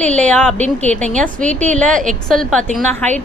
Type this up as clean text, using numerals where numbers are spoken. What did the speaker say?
இல்லையா அப்படின்னு கேட்டீங்க. ஸ்வீட்டியில் எக்ஸல் பார்த்தீங்கன்னா ஹைட்.